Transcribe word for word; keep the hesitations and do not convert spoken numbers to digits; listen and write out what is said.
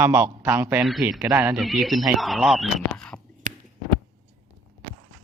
บอกทางแฟนเพจก็ได้นะ เดี๋ยวพี่ขึ้นให้อีกรอบหนึ่งนะครับ